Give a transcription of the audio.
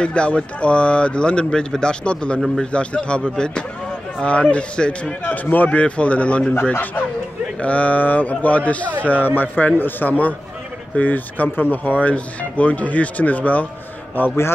That with the London Bridge, but that's not the London Bridge, that's the Tower Bridge, and it's more beautiful than the London Bridge. I've got this my friend Osama, who's come from Lahore and is going to Houston as well. We had